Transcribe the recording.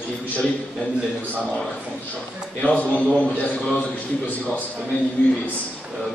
Képviseli, mert mindannyiunk számára a legfontosabb. Én azt gondolom, hogy ezek a rajzok is tükrözik azt, hogy mennyi művész.